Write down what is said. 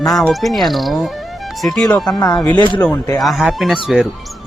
నా ఒపీనియను సిటీలో కన్నా విలేజ్లో ఉంటే ఆ హ్యాపీనెస్ వేరు.